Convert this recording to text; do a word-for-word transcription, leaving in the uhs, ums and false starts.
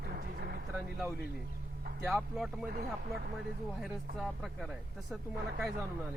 तुमची जी मित्रांनी लावलेली आहे, त्या प्लॉटमध्ये ह्या प्लॉटमध्ये जो व्हायरसचा प्रकार आहे, तसं तुम्हाला काय जाणून आलं?